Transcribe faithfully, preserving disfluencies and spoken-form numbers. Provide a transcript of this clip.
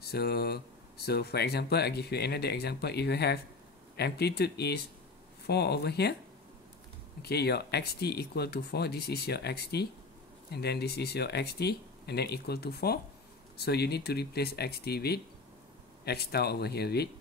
So so for example, I give you another example. If you have amplitude is four over here, okay, your X T equal to four, this is your X T, and then this is your X T, and then equal to four. So you need to replace X T with X tau over here with.